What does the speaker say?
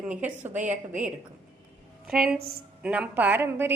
மிக சுவையாகவே இருக்கும். ஃப்ரெண்ட்ஸ், நம் பாரம்பரிய